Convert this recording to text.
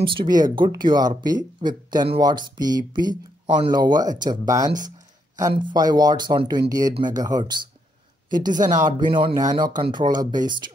Seems to be a good QRP with 10 watts PEP on lower HF bands and 5 watts on 28 MHz. It is an Arduino Nano controller based